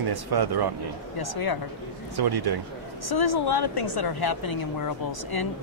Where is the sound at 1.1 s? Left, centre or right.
Left.